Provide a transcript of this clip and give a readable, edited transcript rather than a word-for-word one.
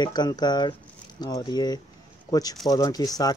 कंकड़ और ये कुछ पौधों की शाख।